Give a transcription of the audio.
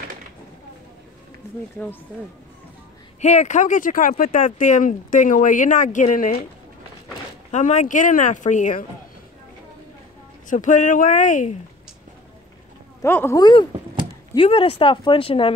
This makes no sense. Here, come get your car and put that damn thing away. You're not getting it. I'm not getting that for you. So put it away. Don't, who you better stop flinching at me.